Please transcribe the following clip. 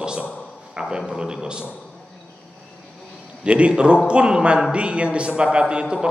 Gosok, apa yang perlu digosok. Jadi rukun mandi yang disepakati itu.